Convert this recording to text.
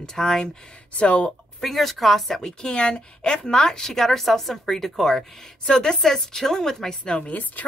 Time. So fingers crossed that we can. If not, she got herself some free decor. So this says chilling with my snowmies.